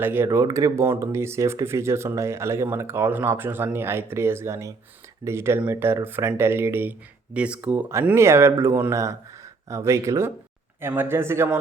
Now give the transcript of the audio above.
అలాగే road grip బాగుంటుంది, safety features ఉన్నాయి. అలాగే మనకు కావాల్సిన ఆప్షన్స్ అన్నీ i3S కానీ, digital meter, front LED, disc అన్నీ అవైలబుల్గా ఉన్న వెహికల్. ఎమర్జెన్సీగా మనం.